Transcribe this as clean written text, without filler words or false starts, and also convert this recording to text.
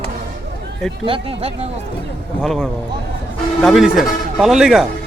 একটু ভালো ভালো গাভী নিছেন পালা লিগা।